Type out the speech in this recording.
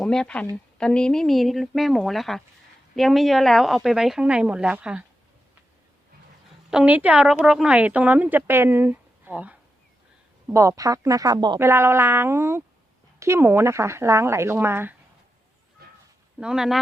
แม่พันธุ์ตอนนี้ไม่มีแม่หมูแล้วค่ะ เลี้ยงไม่เยอะแล้วเอาไปไว้ข้างในหมดแล้วค่ะ ตรงนี้จะรกๆหน่อย ตรงนั้นมันจะเป็น บ่อพักนะคะบ่อเวลาเราล้าง ขี้หมูนะคะ ล้างไหลลงมา น้องนาน่า